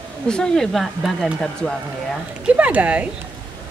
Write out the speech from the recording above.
Ou sonje bagay m t ap di w avan yè a? Ki bagay?